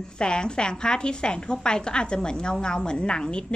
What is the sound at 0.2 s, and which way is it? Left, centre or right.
A woman's voice, left.